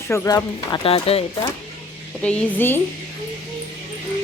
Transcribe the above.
100 গ্রাম আটা, এটা এটা ইজি।